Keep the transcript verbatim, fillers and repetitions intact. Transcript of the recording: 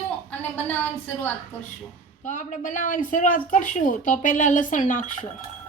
અને બનાવવાની શરૂઆત કરશું. તો આપણે બનાવવાની શરૂઆત કરશું તો પહેલાં લસણ નાખશું.